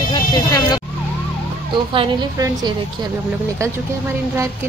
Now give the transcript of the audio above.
फिर से हम लोग। तो फाइनली फ्रेंड्स ये देखिए अभी हम लोग निकल चुके हैं मरीन ड्राइव के।